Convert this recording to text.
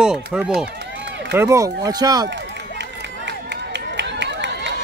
Her ball. Her ball, watch out.